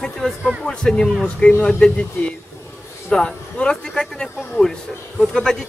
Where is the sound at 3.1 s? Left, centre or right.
Centre.